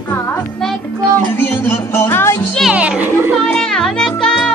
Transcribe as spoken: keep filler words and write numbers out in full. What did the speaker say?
Ở Mekong. Oh yeah, chúng tôi đang ở Mekong.